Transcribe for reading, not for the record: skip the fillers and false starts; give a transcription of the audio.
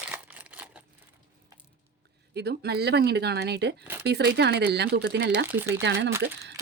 ഇതും നല്ല ഭംഗിയുണ്ട് കാണാനായിട്ട്. പീസ് റേറ്റ് ആണ് ഇതെല്ലാം, തൂക്കത്തിനല്ല, പീസ് റേറ്റ് ആണ്. നമുക്ക്.